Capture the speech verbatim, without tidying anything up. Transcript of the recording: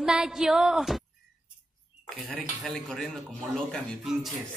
Mayo. Que agarre que sale corriendo como loca mi pinche.